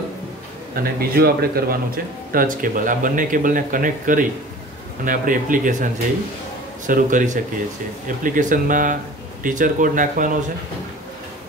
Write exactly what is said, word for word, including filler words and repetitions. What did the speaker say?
અને બીજું આપણે કરવાનું છે ટચ કેબલ. આ બંને કેબલને કનેક્ટ કરી અને આપણે એપ્લિકેશન છે એ શરૂ કરી શકીએ છીએ. એપ્લિકેશનમાં ટીચર કોડ નાખવાનો છે.